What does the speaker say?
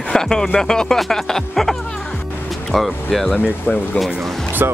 I don't know. Oh, yeah, let me explain what's going on. So,